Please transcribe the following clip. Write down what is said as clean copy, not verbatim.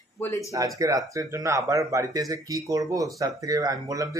বলেছি। আজকে রাত্রের জন্য আবার বাড়িতে এসে কি করব, তার থেকে আমি বললাম যে।